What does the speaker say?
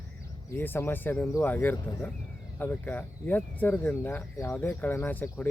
ಈ ಸಮಸ್ಯೆದಿಂದ ಆಗಿರ್ತದೆ. ಅದಕ್ಕೆ ಎಚ್ಚರದಿಂದ ಯಾವುದೇ ಕಳೆನಾಶಕ ಹೊಡಿ.